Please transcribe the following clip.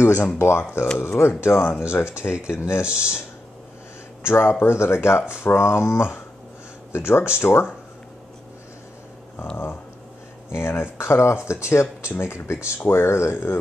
Do is unblock those. What I've done is I've taken this dropper that I got from the drugstore, and I've cut off the tip to make it a big square.